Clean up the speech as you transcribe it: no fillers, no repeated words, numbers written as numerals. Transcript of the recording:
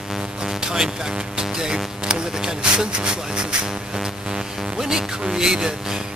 of time factor today. I'm going to kind of synthesize this a bit. When he created